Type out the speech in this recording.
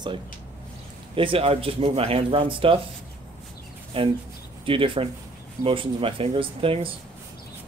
Like, basically, I just move my hands around stuff and do different motions of my fingers and things.